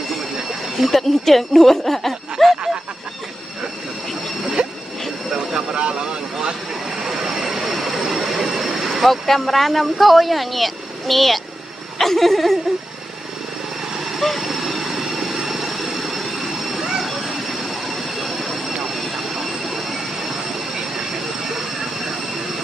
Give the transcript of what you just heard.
ទឹកជើងដួល ទៅកាមេរ៉ាឡើងអត់ បោកកាមេរ៉ានំខូចនេះនេះ។